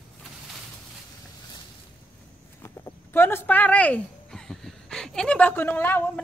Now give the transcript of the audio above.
Bonus pare. Ini Mbah Gunung Lawu.